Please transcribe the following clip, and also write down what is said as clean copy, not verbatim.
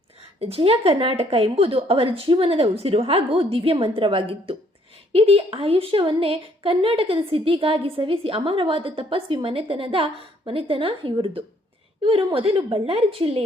ಜಯ ಕರ್ನಾಟಕ ಎಂಬುದು ಅವರ ಜೀವನದ ಉಸಿರು ಹಾಗೂ ದಿವ್ಯ ಮಂತ್ರವಾಗಿತ್ತು. ಇಡೀ ಆಯುಷ್ಯವನ್ನೇ ಕರ್ನಾಟಕದ ಸಿದ್ಧಿಗಾಗಿ ಸವಿಸಿ ಅಮರವಾದ ತಪಸ್ವಿ ಮನೆತನ ಇವರದು. ಇವರು ಮೊದಲು ಬಳ್ಳಾರಿ ಜಿಲ್ಲೆಯ.